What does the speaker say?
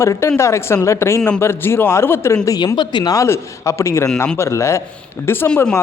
Return டைரக்ஷனில் train number 06284 அப்படிங்கிற நம்பரில் டிசம்பர்.